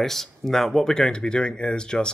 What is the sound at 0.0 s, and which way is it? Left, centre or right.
Speech, centre.